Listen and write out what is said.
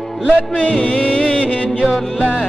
Let me in your life.